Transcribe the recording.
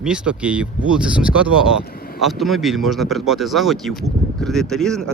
Місто Київ, вулиця Сумська, 2А. Автомобіль можна придбати за готівку, кредит та лізинг.